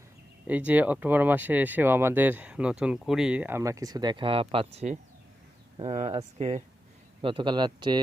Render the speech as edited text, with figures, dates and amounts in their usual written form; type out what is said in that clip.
এই যে অক্টোবর মাসে এসেও আমাদের নতুন কুড়ি আমরা কিছু দেখা পাচ্ছি। আজকে গতকাল রাত্রে।